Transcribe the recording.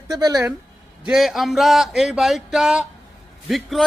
দেখতে পেলেন যে আমরা এই বাইকটা বিক্রয়।